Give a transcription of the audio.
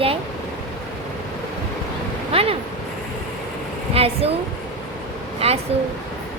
જાય હા ને? આસુ, આસુ.